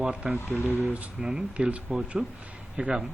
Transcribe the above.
వార్తను తెలియజేస్తున్నాను, తెలుసుకోవచ్చు. ఇక.